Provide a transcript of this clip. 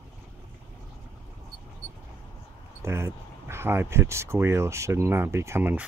That high-pitched squeal should not be coming